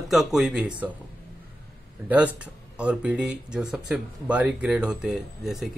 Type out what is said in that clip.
का कोई भी हिस्सा हो, डस्ट और पीडी जो सबसे बारीक ग्रेड होते हैं, जैसे कि।